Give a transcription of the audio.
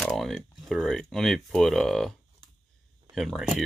Oh, let me put it right. Let me put him right here.